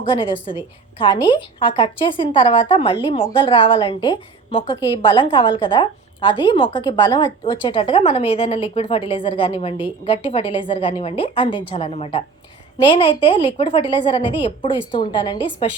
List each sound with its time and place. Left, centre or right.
0.1 s a woman's voice: left